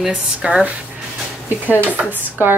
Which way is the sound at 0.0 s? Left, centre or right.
Centre.